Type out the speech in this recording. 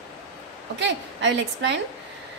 Okay, I will explain.